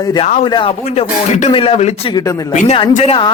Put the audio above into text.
രാവിലെ അബുവിന്റെ ഫോൺ കിട്ടുന്നില്ല, വിളിച്ച് കിട്ടുന്നില്ല. പിന്നെ 5:30.